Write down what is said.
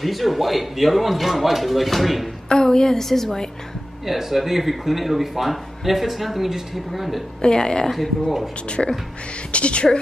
These are white. The other ones weren't white. They were like cream. Oh yeah, this is white. Yeah, so I think if we clean it, it'll be fine. And if it's not, then we just tape around it. Yeah. Tape the wall or something. True. True.